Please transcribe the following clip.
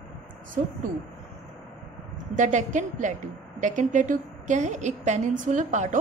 So 2, the Deccan plateau. Deccan plateau क्या है? एक पेनिनसुलर पार्ट।